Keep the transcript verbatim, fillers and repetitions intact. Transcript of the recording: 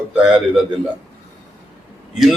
ತಯಾರಿರೋದಿಲ್ಲ. ಇಲ್ಲ.